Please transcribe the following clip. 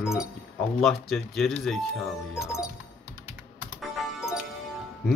Allah geri zekalı ya.